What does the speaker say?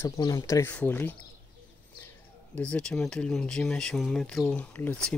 Să punem 3 folii de 10 metri lungime și 1 metru lățime.